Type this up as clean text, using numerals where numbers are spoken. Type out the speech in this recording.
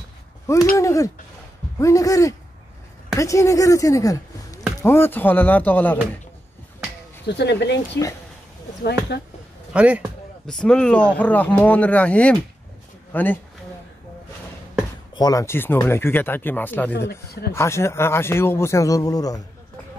Voy qara. Voy qara. Qachani qara, seni qara. Hop, xolalar, tog'alar qara. Tuzini bilingchi, Ismoilxon. Qani, bismillahir rohmanir rohim. Qani. Xolam chesno bilan ko'kat olib kelmaslar dedi. Ashi yo'q bo'lsa ham zo'r bo'laveradi.